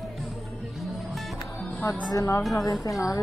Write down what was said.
Ó, R$19,99.